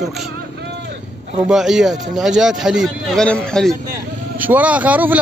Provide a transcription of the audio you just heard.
تركي، رباعيات، نعجات حليب، غنم حليب. شو وراها خروف ولا؟